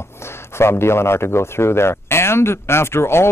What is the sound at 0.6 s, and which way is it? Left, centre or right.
Speech, left.